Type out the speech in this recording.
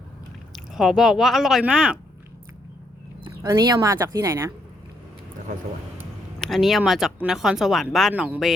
ขอบอกว่าอร่อยมาก อันนี้เอามาจากที่ไหนนะ นครสวรรค์ อันนี้เอามาจากนครสวรรค์บ้านหนองเบ